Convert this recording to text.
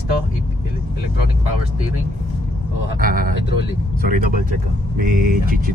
Ito, electronic power steering o hydraulic? Sorry, double check ko. May cheat sheet.